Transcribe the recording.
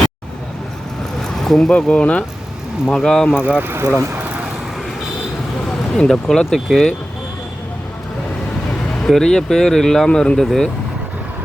கும்பகோண மகாமகா குளம். இந்த குளத்துக்கு பெரிய பேர் இல்லாமல் இருந்தது.